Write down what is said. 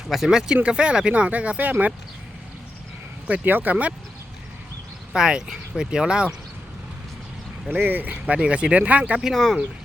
ว่าสิมากินกาแฟล่ะพี่น้องแต่กาแฟหมด ก๋วยเตี๋ยวกับหมด ไปก๋วยเตี๋ยวเล่า ก็เลยบัดนี้ก็สิเดินทางกลับพี่น้อง